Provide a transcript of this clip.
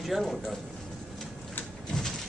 General does it.